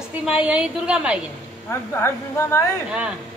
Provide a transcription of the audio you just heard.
माई है, दुर्गा माई है। दुर्गा माई। हाँ।